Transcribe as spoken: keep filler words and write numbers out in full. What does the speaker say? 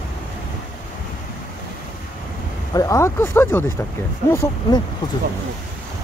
あれアークスタジオでしたっけ？もうそね、そっちですよね。